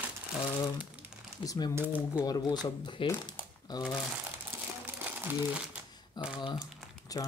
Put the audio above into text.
इसमें मूंग और वो सब है। ये।